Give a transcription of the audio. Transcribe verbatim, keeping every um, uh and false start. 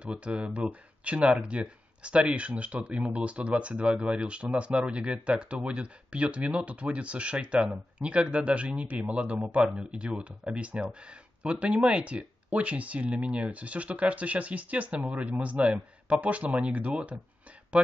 Вот был Чинар, где старейшина, что ему было сто двадцать два, говорил, что у нас в народе, говорит, так, кто водит, пьет вино, тот водится с шайтаном. Никогда даже и не пей молодому парню, идиоту, объяснял. Вот понимаете, очень сильно меняются. Все, что кажется сейчас естественным, вроде мы знаем, по пошлым анекдотам, по